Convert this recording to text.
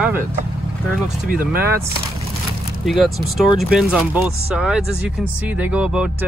Have it. There looks to be the mats. You got some storage bins on both sides, as you can see. They go about